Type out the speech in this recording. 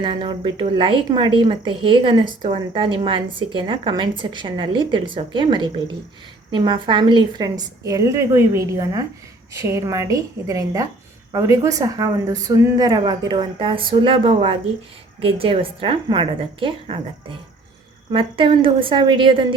ನೋಡಿಬಿಟ್ಟು ಲೈಕ್ ಮಾಡಿ ಮತ್ತು ಹೇಗನ್ನಿಸ್ತು ಅಂತ ನಿಮ್ಮ ಅನಿಸಿಕೆನ ಕಮೆಂಟ್ ಸೆಕ್ಷನ್ನಲ್ಲಿ ತಿಳಿಸೋಕ್ಕೆ ಮರಿಬೇಡಿ. ನಿಮ್ಮ ಫ್ಯಾಮಿಲಿ, ಫ್ರೆಂಡ್ಸ್ ಎಲ್ರಿಗೂ ಈ ವಿಡಿಯೋನ ಶೇರ್ ಮಾಡಿ. ಇದರಿಂದ ಅವರಿಗೂ ಸಹ ಒಂದು ಸುಂದರವಾಗಿರುವಂಥ ಸುಲಭವಾಗಿ ಗೆಜ್ಜೆ ವಸ್ತ್ರ ಮಾಡೋದಕ್ಕೆ ಆಗತ್ತೆ. ಮತ್ತೆ ಒಂದು ಹೊಸ ವಿಡಿಯೋದೊಂದಿಗೆ.